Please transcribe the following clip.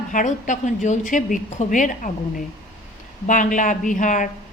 ভারত তখন জ্বলছে বিক্ষোভের আগুনে। বাংলা, বিহার,